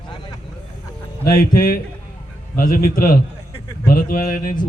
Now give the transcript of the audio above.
नाही, इथे माझे मित्र भरत यांनी.